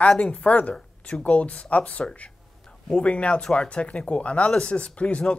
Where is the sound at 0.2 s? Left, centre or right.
Left.